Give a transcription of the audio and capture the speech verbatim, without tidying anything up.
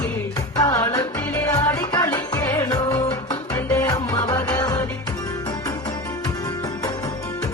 താളത്തിലെ ആടി കളിക്കേണോ എന്റെ അമ്മ ഭഗവതി.